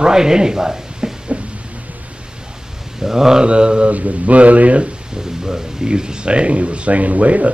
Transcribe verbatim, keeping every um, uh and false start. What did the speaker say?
Right anybody. Oh, that was good. Brilliant. Was brilliant. He used to sing. He was singing waiter.